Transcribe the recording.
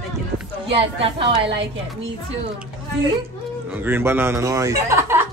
Yes, that's how I like it. Me too. See? No green banana, no ice.